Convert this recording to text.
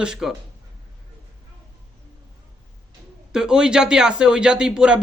দুষ্কর। তো ওই জাতি আছে, ওই জাতি পুরা।